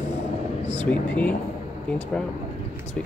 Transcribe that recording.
Sweet pea, bean sprout, sweet.